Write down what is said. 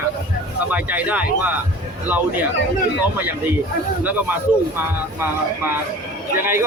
สบายใจได้ว่าเราเนี่ยซ้อมมาอย่างดี แล้วก็มาสู้มา ยังไงก็